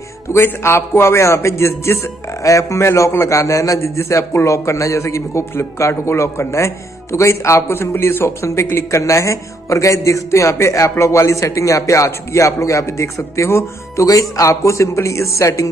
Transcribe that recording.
तो गाइस आपको अब यहाँ पे जिस जिस ऐप में लॉक लगाना है ना, जिस जिस ऐप को लॉक करना है, जैसे कि मेरे को फ्लिपकार्ट को लॉक करना है, तो गाइस आपको सिंपली इस ऑप्शन पे क्लिक करना है। और गाइस देख सकते हो यहाँ पे ऐप लॉक वाली सेटिंग यहाँ पे आ चुकी है, आप लोग यहाँ पे देख सकते हो। तो गाइस आपको सिंपली इस सेटिंग